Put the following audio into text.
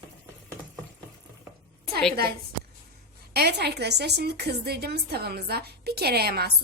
Evet arkadaşlar, şimdi kızdırdığımız tavamıza bir kereye mahsus.